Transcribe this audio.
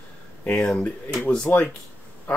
And it was like,